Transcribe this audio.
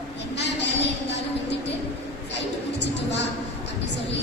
என்ன வேலை இருந்தாலும் விட்டுட்டு ஃப்ளைட்டு பிடிச்சிட்டு வா அப்படி சொல்லி.